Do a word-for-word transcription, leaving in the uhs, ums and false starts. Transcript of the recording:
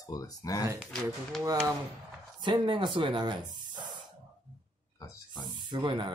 そうですね。はい。で、ここがもう、洗面がすごい長いです。確かに。すごい長い。